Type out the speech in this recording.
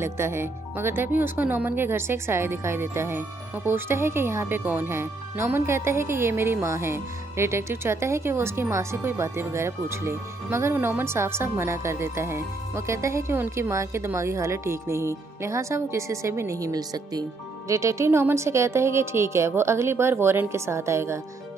लगता है, मगर तभी उसको नॉर्मन के घर से एक साया दिखाई देता है। वो पूछता है कि यहाँ पे कौन है। नॉर्मन कहता है कि ये मेरी माँ है। डिटेक्टिव चाहता है कि वो उसकी माँ से कोई बातें वगैरह पूछ ले, मगर वो नॉर्मन साफ साफ मना कर देता है। वो कहता है कि उनकी माँ की दिमागी हालत ठीक नहीं, लिहाजा वो किसी से भी नहीं मिल सकती। डिटेक्टिव नॉर्मन से कहता है कि ठीक है, वो अगली बार वारंट के साथ आएगा।